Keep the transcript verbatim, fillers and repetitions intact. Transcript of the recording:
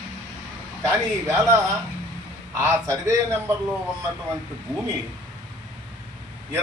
కానీ ఈవేళ ఆ సర్వే నెంబర్లో ఉన్నటువంటి భూమి.